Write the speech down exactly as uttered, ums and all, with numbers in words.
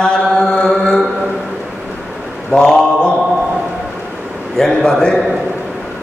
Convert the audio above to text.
பாவம் என்பது.